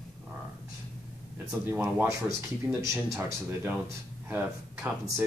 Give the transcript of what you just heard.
All right. And something you want to watch for is keeping the chin tucked so they don't have compensatory.